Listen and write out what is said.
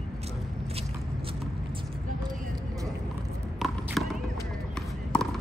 Double E.